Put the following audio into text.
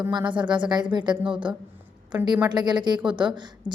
मनासारखं असं काहीच भेटत नव्हतं. पण डीमार्टला गेलं की एक होतं.